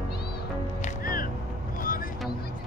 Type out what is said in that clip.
Here, come on, honey.